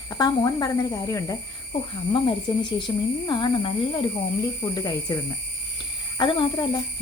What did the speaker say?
അപ്പോൾ ആ മോൻ പറയുന്നൊരു കാര്യമുണ്ട്, ഓ അമ്മ മരിച്ചതിന് ശേഷം ഇന്നാണ് നല്ലൊരു ഹോംലി ഫുഡ് കഴിച്ചതെന്ന്. അതുമാത്രമല്ല,